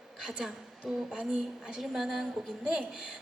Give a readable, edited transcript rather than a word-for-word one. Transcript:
가장 또 많이 아실 만한 곡인데.